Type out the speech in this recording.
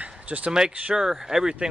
Just to make sure everything